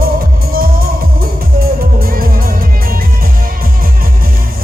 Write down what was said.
너무 외로워.